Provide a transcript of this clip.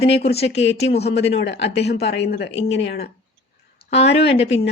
അതിനെക്കുറിച്ച് KT മുഹമ്മദിനോട് അദ്ദേഹം പറയുന്നത് ഇങ്ങനെയാണ്: ആരോ എന്റെ പിന്നാലെ.